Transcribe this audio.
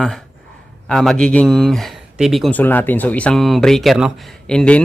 Magiging TV console natin. So isang breaker, no? And then